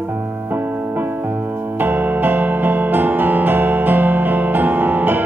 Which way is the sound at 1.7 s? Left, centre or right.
Right.